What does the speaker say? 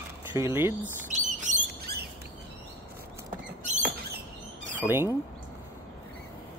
Two lids. Fling.